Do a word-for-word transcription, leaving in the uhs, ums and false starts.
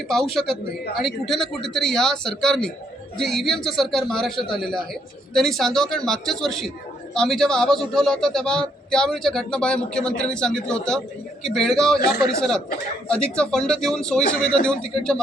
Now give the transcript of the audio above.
पाहू शकत नाही आणि कुठे ना कुठेतरी ह्या सरकारने, जे ई व्ही एमचं सरकार महाराष्ट्रात आलेलं आहे, त्यांनी सांगावं, कारण मागच्याच वर्षी आम्ही जेव्हा आवाज उठवला होता तेव्हा त्यावेळच्या घटनाबाह्य मुख्यमंत्र्यांनी सांगितलं होतं की बेळगाव ह्या परिसरात अधिकचा फंड देऊन, सोयीसुविधा देऊन तिकडच्या.